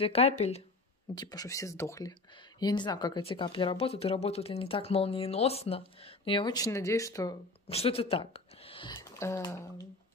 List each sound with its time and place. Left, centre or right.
0.0 s speech: left
1.1 s speech: centre
7.6 s speech: left
8.9 s speech: centre